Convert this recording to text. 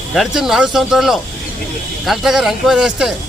గడిచిన 4 సంవత్సరాల్లో కలెక్టర్ గారు ఎంక్వైరీ చేస్తే.